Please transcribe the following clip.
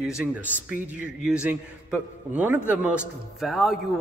Using, the speed you're using, but one of the most valuable